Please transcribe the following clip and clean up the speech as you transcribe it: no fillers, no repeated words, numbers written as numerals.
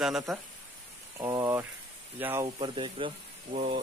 जाना था। और यहाँ ऊपर देख रहे हो वो।